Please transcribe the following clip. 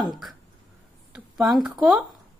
पंख, तो पंख को।